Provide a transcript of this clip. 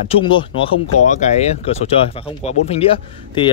Chung thôi, nó không có cái cửa sổ trời và không có bốn phanh đĩa. Thì.